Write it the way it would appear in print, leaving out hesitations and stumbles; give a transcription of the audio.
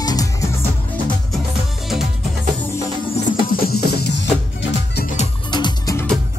(no speech)